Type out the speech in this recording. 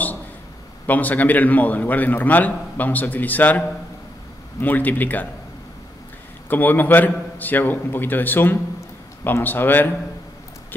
Vamos a cambiar el modo, en lugar de normal vamos a utilizar multiplicar. Como podemos ver, si hago un poquito de zoom, vamos a ver que